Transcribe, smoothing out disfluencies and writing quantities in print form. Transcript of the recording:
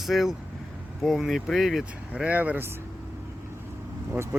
Сил, повний привід, реверс. Ось.